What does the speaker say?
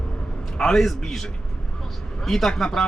Ale jest bliżej. I tak naprawdę.